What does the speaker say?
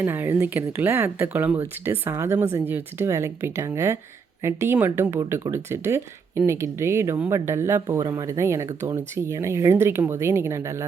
நான் எழுந்திக்கிறதுக்குள்ளே அத்தை குழம்பு வச்சுட்டு சாதமும் செஞ்சு வச்சுட்டு வேலைக்கு போயிட்டாங்க. நான் டீ மட்டும் போட்டு குடிச்சிட்டு இன்றைக்கி டே ரொம்ப டல்லாக போகிற மாதிரி தான் எனக்கு தோணுச்சு. ஏன்னா எழுந்திரிக்கும் போதே இன்றைக்கி நான் டல்லாக.